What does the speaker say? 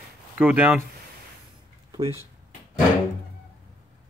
Go down, please.